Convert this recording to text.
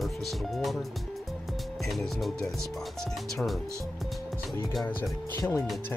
Surface of the water, and there's no dead spots. It turns. So you guys that are killing your tank.